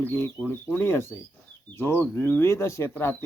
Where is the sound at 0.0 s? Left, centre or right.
Left.